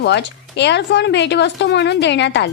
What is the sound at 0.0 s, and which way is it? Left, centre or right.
Speech, left.